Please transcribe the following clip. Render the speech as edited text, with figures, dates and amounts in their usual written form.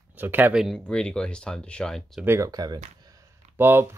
So Kevin really got his time to shine. So big up Kevin. Bob.